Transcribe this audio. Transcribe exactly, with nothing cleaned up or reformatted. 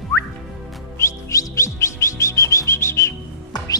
(no speech)